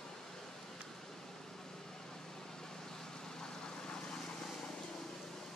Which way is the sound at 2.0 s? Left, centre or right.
Centre.